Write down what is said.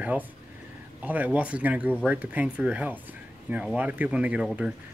Health, all that wealth is going to go right to paying for your health. You know, a lot of people when they get older,